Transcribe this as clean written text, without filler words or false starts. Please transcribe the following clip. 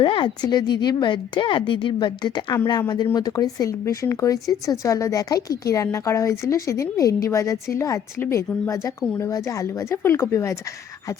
আজ ছিল দিদির বার্থডে, আর দিদির বার্থডেতে আমরা আমাদের মতো করে সেলিব্রেশন করেছি। তো চলো দেখাই কী কী রান্না করা হয়েছিল সেদিন। ভেন্ডি ভাজা ছিল, আর ছিল বেগুন ভাজা, কুমড়ো ভাজা, আলু ভাজা, ফুলকপি ভাজা। আর